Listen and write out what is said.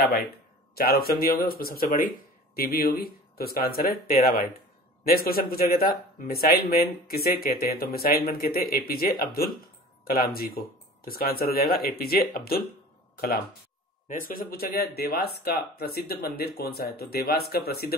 Terabyte. चार option दिए होंगे, उसमें सबसे बड़ी टीबी होगी, तो इसका आंसर है terabyte. Next question पूछा गया था मिसाइल मैन किसे कहते हैं? तो मिसाइल मैन कहते हैं एपीजे अब्दुल कलाम जी को, तो इसका आंसर हो जाएगा APJ Abdul Kalam. Next question पूछा गया देवास का प्रसिद्ध मंदिर कौन सा है? तो देवास का प्रसिद्ध